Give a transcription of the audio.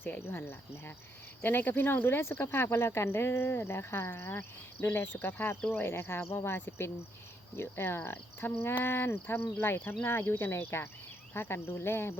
แซะอยู่หั่นล่ะนะคะ จั่งใดก็พี่น้องดูแลสุขภาพกันแล้วกันเด้อนะคะ ดูแลสุขภาพด้วยนะคะ บ่ว่าสิเป็นอยู่ทำงาน ทำไร่ทำนาอยู่จั่งใดก็พากันดูแล